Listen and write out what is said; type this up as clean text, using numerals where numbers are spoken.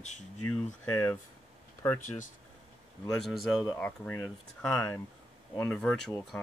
You have purchased The Legend of Zelda Ocarina of Time on the Virtual Console.